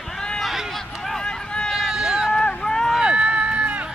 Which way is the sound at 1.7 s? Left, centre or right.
Centre.